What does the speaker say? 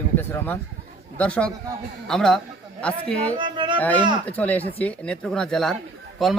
মুকেশ রহমান। দর্শক, আমরা আজকে এই মুহূর্তে চলে এসেছি নেত্রকোনা জেলার কলমা।